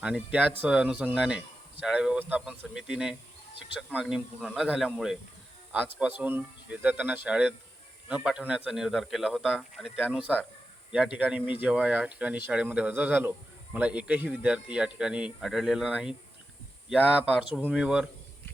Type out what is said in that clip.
आणि त्याच अनुषंगाने शाळा व्यवस्थापन समितीने शिक्षक मागणी पूर्ण न झाल्यामुळे आजपासून विद्यार्थ्यांना शाळेत न पाठवण्याचा निर्धार केला होता. आणि त्यानुसार या ठिकाणी मी जेव्हा या ठिकाणी शाळेमध्ये हजर झालो, मला एकही विद्यार्थी या ठिकाणी आढळलेला नाही. या पार्श्वभूमीवर.